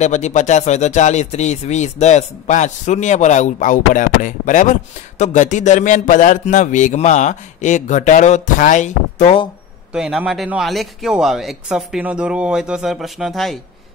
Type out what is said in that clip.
પછી 50 હોય તો 40, 30, 20, 10, 5, 0 પર આવવું પડે આપણે, બરાબર? તો ગતિ દરમિયાન પદાર્થના વેગમાં એ ઘટાડો થાય તો એના માટેનો આલેખ કેવો આવે? એક્સ ઓફ ટીનો દોરવો હોય તો સર પ્રશ્ન થાય.